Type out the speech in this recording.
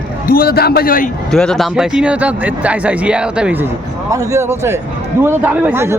2000 দাম পাইছে ভাই। 2000 দাম পাইছে। 3000 টাকা চাইছি, 1000 টাকা বেঁচেছি। 2000 দামই পাইছে।